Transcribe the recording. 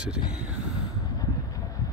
City.